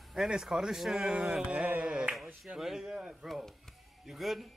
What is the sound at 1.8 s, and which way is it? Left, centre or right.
Speech, centre.